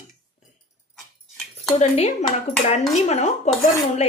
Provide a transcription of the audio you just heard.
చూడండి, మనకు ఇప్పుడు అన్నీ మనం కొబ్బరి నూనెలో.